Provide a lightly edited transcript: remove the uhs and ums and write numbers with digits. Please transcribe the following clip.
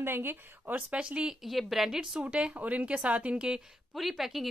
आएंगे। और स्पेशली ये ब्रांडेड सूट है और इनके साथ इनके पूरी पैकिंग।